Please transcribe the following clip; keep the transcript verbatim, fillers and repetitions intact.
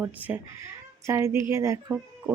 হচ্ছে। চারিদিকে দেখো।